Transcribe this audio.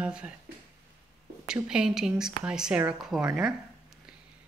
Have two paintings by Sarah Corner.